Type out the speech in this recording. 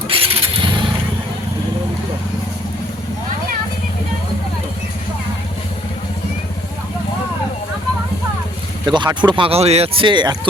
দেখো হাট পুরো ফাঁকা হয়ে যাচ্ছে, এত।